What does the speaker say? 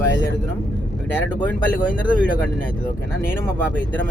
బయలుదేరుతున్నాం. డైరెక్ట్ బోయినపల్లి పోయిన తర్వాత వీడియో కంటిన్యూ అవుతుంది, ఓకేనా? నేను మా బాబాయ్ ఇద్దరం.